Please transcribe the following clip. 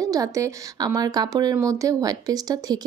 যাতে আমার কাপড়ের মধ্যে হোয়াইট পেস্টটা থেকে।